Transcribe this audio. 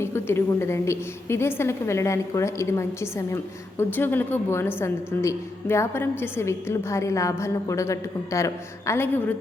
మీకు తిరుగుండదండి. విదేశాలకు వెళ్ళడానికి కూడా ఇది మంచి సమయం. ఉద్యోగులకు బోనస్ అందుతుంది. వ్యాపారం చేసే వ్యక్తులు భారీ లాభాలను కూడగట్టుకుంటారు. అలాగే.